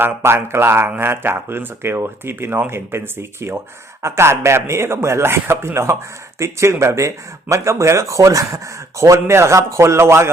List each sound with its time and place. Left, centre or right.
0.0 s speech: right